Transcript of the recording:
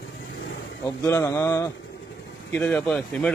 अब्दुलान हांगा कितें पळय सिमेंट.